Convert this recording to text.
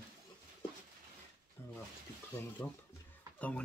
That'll have to be cleaned up. Don't want